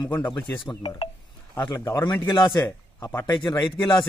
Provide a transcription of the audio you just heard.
అమ్ముకొని డబ్బులు చేసుకుంటున్నారు. అసలు గవర్నమెంట్కి లాసే, ఆ పట్టా ఇచ్చిన రైతుకి లాసే.